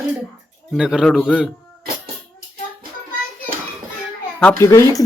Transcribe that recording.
नका रडू ग. आपली गाई.